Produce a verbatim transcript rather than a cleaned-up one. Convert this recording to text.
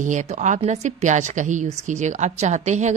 है। तो आप ना सिर्फ प्याज का ही यूज़ कीजिएगा। आप चाहते हैं।